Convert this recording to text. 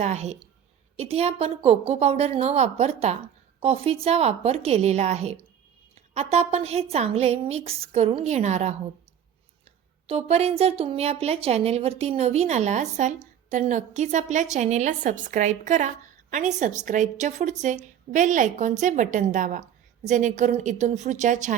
आहे. इथे आपण कोको पावडर न वापरता कॉफीचा वापर केलेला आहे. आता आपण हे चांगले मिक्स करून घेणार आहोत. तोपर्यंत जर तुम्ही आपल्या चॅनेलवरती नवीन आला असाल तर नक्कीच आपल्या चॅनेलला सबस्क्राईब करा आणि सबस्क्राईबच्या पुढचे बेल आयकॉनचे बटन दाबा, जेणेकरून इथून पुढच्या छान.